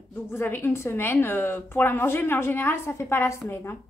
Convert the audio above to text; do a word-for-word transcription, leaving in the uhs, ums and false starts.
Donc vous avez une semaine euh, pour la manger, mais en général ça fait pas la semaine, hein.